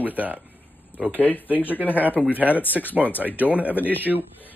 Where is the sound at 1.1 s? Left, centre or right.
Left.